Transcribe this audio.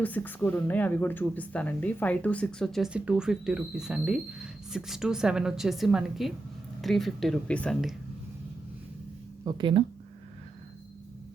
6 కూడా ఉన్నాయి, అవి కూడా చూపిస్తానండి. 5 to 6 వచ్చేసి 250 రూపీస్ అండి. 6 to 7 వచ్చేసి మనకి 350 రూపీస్ అండి. ఓకేనా?